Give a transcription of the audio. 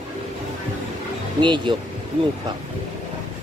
Nghe dục nhu Phật.